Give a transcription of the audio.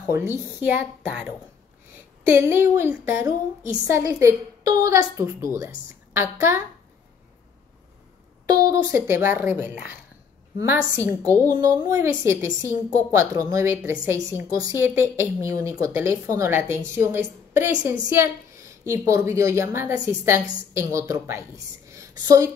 Ligia Tarot. Te leo el tarot y sales de todas tus dudas. Acá todo se te va a revelar. Más 51 975 493657 es mi único teléfono. La atención es presencial y por videollamada si estás en otro país. Soy